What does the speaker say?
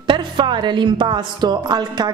Per fare l'impasto al